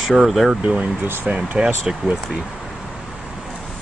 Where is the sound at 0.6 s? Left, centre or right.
Right.